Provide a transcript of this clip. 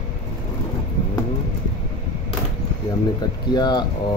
ये हमने कट किया और।